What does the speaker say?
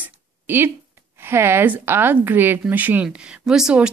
It has a great machine. वो सोचता।